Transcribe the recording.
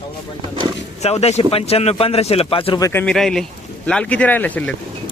1495, 1500ला 5 रुपये कमी राहिले. लाल किती राहिला शिल्लक?